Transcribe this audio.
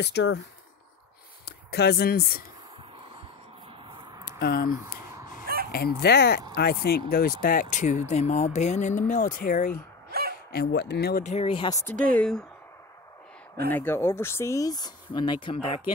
Sister, cousins. And that, I think, goes back to them all being in the military and what the military has to do when they go overseas, when they come back.